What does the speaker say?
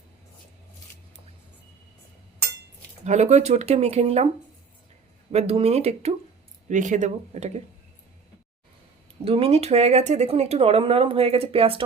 ভালো করে চটকে মেখে নিলাম। এবার 2 মিনিট একটু রেখে দেবো এটাকে। 2 মিনিট হয়ে গেছে, দেখুন একটু নরম নরম হয়ে গেছে পেঁয়াজটা।